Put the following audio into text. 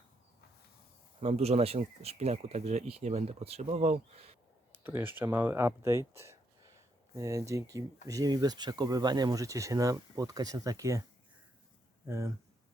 Mam dużo nasion szpinaku, także ich nie będę potrzebował. Tu jeszcze mały update. Dzięki ziemi bez przekopywania możecie się napotkać na takie.